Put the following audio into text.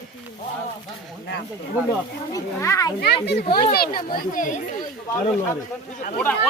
ওটা।